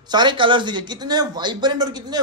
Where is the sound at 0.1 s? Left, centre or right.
Centre.